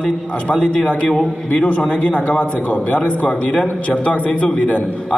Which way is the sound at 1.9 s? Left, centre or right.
Left.